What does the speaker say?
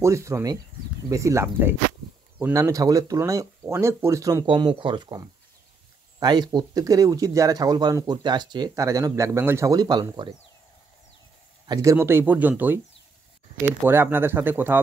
পরিশ্রমে বেশি লাভ দেয়। অন্যান্য ছাগলের তুলনায় অনেক পরিশ্রম কম ও খরচ কম। তাই প্রত্যেকেরই উচিত যারা ছাগল পালন করতে আসছে তারা যেন ব্ল্যাক বেঙ্গল ছাগলই পালন করে। আজকের মতো এই পর্যন্তই। এরপরে আপনাদের সাথে কথা হবে।